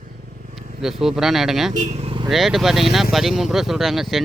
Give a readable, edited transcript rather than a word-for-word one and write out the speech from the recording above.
இது சூப்பரான இடங்க. ரேட்டு பார்த்தீங்கன்னா 13 ரூபா சொல்கிறாங்க.